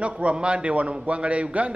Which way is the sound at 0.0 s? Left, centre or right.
Right.